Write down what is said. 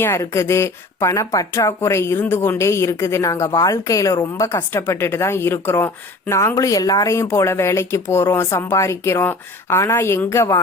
இருக்குது, பண பற்றாக்குறை இருந்து கொண்டே இருக்குது. நாங்க வாழ்க்கையில ரொம்ப கஷ்டப்பட்டுட்டு தான் இருக்கிறோம். நாங்களும் எல்லாரையும் போல வேலைக்கு போறோம், சம்பாதிக்கிறோம். ஆனா எங்க